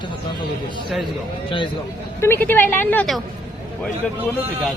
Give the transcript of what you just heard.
चाळीसगाव. चाळीसगाव. तुम्ही किती वेळेला आणले होते हो? पहिलं दोनच होते.